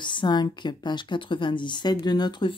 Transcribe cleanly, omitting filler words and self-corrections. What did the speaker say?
5, page 97 de notre